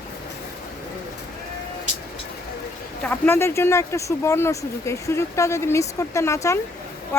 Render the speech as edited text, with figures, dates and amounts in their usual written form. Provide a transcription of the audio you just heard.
আপনাদের জন্য একটা সুবর্ণ সুযোগ। এই সুযোগটা যদি মিস করতে না চান।